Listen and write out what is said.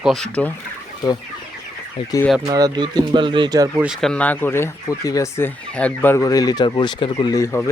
কষ্ট। তো আর কি আপনারা 2-3 বার লিটার পরিষ্কার না করে প্রতি ব্যাচে একবার করে লিটার পরিষ্কার করলেই হবে।